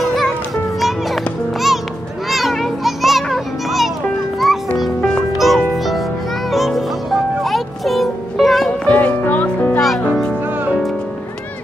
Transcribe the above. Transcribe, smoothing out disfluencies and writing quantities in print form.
6, 7, 8, 9, 11, 12, 14, 15, 16, 18, 19. Ok, todos sentados.